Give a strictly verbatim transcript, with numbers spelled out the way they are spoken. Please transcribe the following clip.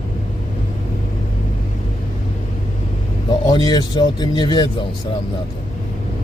No oni jeszcze o tym nie wiedzą, sram na to.